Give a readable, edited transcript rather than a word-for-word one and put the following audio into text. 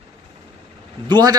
2000।